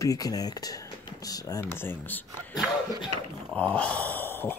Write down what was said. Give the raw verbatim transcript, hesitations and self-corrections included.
You connect and things. Oh.